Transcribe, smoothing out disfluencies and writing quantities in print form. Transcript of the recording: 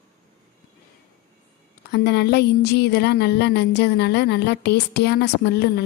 அந்த நல்லா இஞ்சி இதெல்லாம் நல்லா நஞ்சதுனால நல்லா டேஸ்டியான ஸ்மெல்லு.